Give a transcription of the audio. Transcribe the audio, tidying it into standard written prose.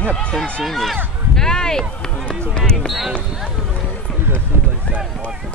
Have 10 seniors. Nice.